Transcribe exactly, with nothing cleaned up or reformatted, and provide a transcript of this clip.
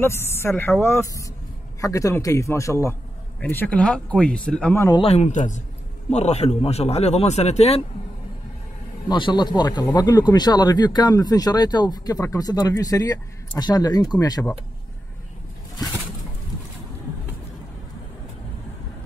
نفس الحواف حقت المكيف ما شاء الله، يعني شكلها كويس للأمانة والله ممتازة مرة حلوة ما شاء الله، عليه ضمان سنتين ما شاء الله تبارك الله. بقول لكم ان شاء الله review كامل فين شريته وكيف ركبت، هذا review سريع عشان لعيونكم يا شباب.